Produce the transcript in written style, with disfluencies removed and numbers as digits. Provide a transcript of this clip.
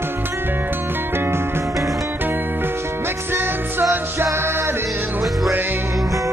She's mixing sunshine in with rain.